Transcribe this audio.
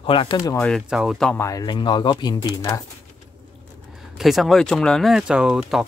好啦，跟住我哋就度埋另外嗰片電啦。其實我哋盡量咧就度。